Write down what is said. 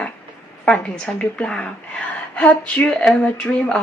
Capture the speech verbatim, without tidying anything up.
ฝันถึงฉันหรือเปล่า Have you ever dreamed?